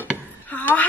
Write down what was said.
好。